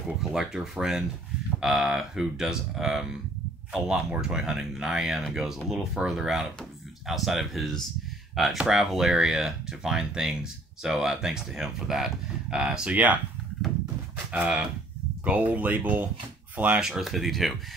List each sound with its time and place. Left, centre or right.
0.2 s speech: centre
12.9 s speech: right
14.3 s speech: centre
16.8 s speech: centre